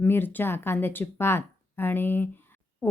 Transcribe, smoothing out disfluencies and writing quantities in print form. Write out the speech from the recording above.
मिरच्या, कांद्याची पात आणि.